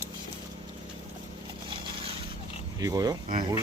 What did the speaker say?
이거요? 네.